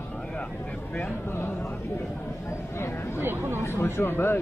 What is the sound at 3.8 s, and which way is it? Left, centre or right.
Speech, left.